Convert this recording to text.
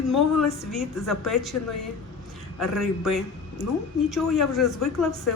Відмовилась від запеченої риби. Ну, нічого, я вже звикла, все.